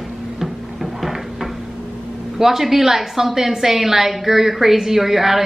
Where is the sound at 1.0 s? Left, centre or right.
Centre.